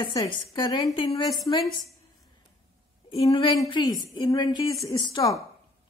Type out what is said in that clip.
Assets, current investments, inventories, stock.